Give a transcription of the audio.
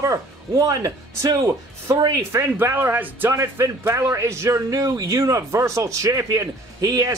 1, 2, 3. Finn Balor has done it. Finn Balor is your new Universal Champion. He has